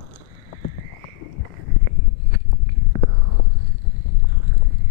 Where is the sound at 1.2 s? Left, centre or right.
Left.